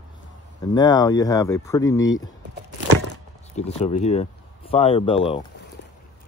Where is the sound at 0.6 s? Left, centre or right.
Centre.